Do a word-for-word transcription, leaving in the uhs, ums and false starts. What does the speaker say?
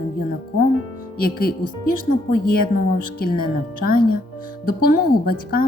Юнаком, який успішно поєднував шкільне навчання, допомогу батькам.